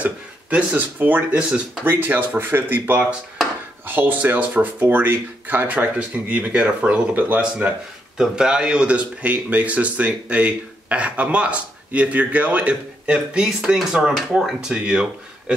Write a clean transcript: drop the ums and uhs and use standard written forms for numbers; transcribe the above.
This is 40. This is retails for 50 bucks, wholesales for 40. Contractors can even get it for a little bit less than that. The value of this paint makes this thing a must. If you're going, if these things are important to you,